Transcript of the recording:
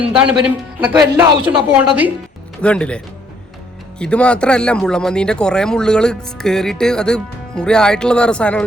എന്താണ് ഇവനും എനക്ക് എല്ലാ ആവശ്യമുണ്ടോ പോകേണ്ടത്? ഇത് കണ്ടില്ലേ? ഇത് മാത്രമല്ല, മുള്ളമന്നീന്റെ കുറേ മുള്ളുകൾ കയറിയിട്ട് അത് മുറി ആയിട്ടുള്ള വേറെ സാധനം.